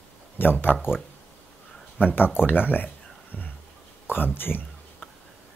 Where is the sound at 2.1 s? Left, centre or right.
Left.